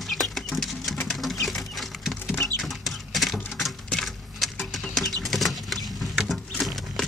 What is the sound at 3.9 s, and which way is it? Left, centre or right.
Keys jangling, centre.